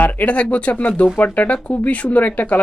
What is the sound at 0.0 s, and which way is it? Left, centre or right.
Speech, left.